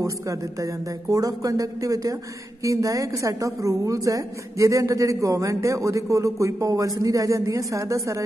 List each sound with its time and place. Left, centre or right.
0.0 s a woman's voice: right